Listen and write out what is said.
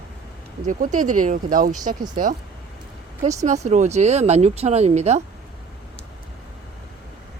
이제 꽃대들이 이렇게 나오기 시작했어요. 크리스마스 로즈 16,000원입니다.